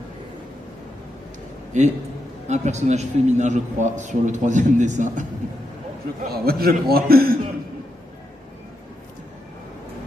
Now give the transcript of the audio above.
Et un personnage féminin, je crois, sur le troisième dessin. Je crois, ouais, je crois.